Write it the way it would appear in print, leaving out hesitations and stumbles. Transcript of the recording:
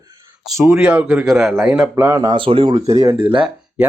சூர்யாவுக்கு இருக்கிற லைனப்லாம் நான் சொல்லி உங்களுக்கு தெரிய வேண்டியதில்லை.